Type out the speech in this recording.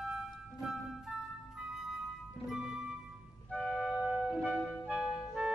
(no speech)